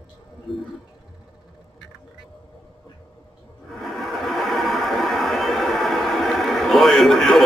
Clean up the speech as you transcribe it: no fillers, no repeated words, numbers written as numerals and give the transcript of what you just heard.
Ryan Allen.